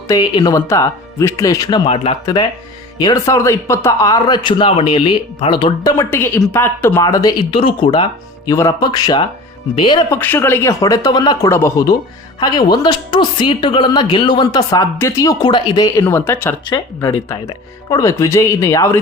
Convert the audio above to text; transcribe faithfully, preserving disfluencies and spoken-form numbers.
ಎನ್ನುವಂತ ವಿಶ್ಲೇಷಣೆ ಮಾಡಲಾಗ್ತಿದೆ. ಎರಡ್ ಸಾವಿರದ ಇಪ್ಪತ್ತ ಆರರ ಚುನಾವಣೆಯಲ್ಲಿ ಬಹಳ ದೊಡ್ಡ ಮಟ್ಟಿಗೆ ಇಂಪ್ಯಾಕ್ಟ್ ಮಾಡದೇ ಇದ್ದರೂ ಕೂಡ ಇವರ ಪಕ್ಷ ಬೇರೆ ಪಕ್ಷಗಳಿಗೆ ಹೊಡೆತವನ್ನ ಕೊಡಬಹುದು, ಹಾಗೆ ಒಂದಷ್ಟು ಸೀಟುಗಳನ್ನು ಗೆಲ್ಲುವಂತ ಸಾಧ್ಯತೆಯೂ ಕೂಡ ಇದೆ ಎನ್ನುವಂತ ಚರ್ಚೆ ನಡೀತಾ ಇದೆ. ನೋಡ್ಬೇಕು ವಿಜಯ್ ಇನ್ನು ಯಾವ ರೀತಿ.